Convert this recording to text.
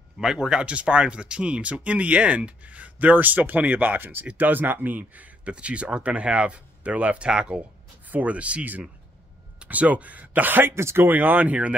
Might work out just fine for the team. So in the end, there are still plenty of options. It does not mean that the Chiefs aren't going to have their left tackle for the season. So the hype that's going on here and